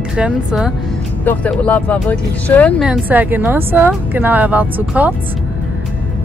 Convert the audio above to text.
Grenzen. Doch der Urlaub war wirklich schön, wir haben es sehr genossen. Genau, er war zu kurz.